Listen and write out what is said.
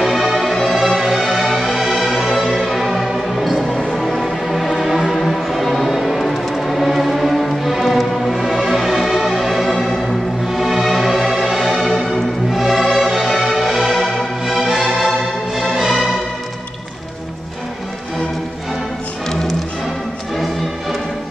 (no speech)